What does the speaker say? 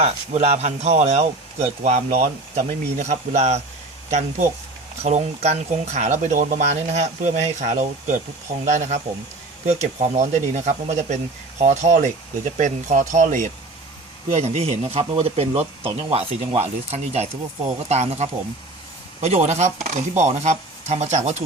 เวลาพันท่อแล้วเกิดความร้อนจะไม่มีนะครับ เวลากันพวกเขาลงกันคงขาแล้วไปโดนประมาณนี้นะฮะเพื่อไม่ให้ขาเราเกิดพุพองได้นะครับผมเพื่อเก็บความร้อนได้ดีนะครับไม่ว่าจะเป็นคอท่อเหล็ก หรือจะเป็นคอท่อเลส เพื่ออย่างที่เห็นนะครับ ไม่ว่าจะเป็นรถ2จังหวะ4จังหวะหรือคันใหญ่ๆ Super Four ก็ตามนะครับผม ประโยชน์นะครับ อย่างที่บอกนะครับทำมาจากวัตถุ